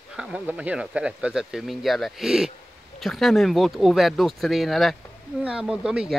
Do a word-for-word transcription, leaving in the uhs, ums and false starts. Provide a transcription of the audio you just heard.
Hát mondom, jön a telepvezető mindjárt le. Csak nem ön volt overdose trénere? Na, mondom, igen.